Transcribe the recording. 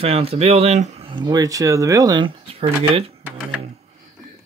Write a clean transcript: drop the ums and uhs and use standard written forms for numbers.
Found the building, which the building is pretty good. I mean,